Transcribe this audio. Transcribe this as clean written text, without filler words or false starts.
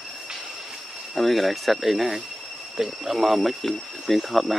ហើយមានកន្លែងសិតអីណាតិចមកមិនយើងថតបាន។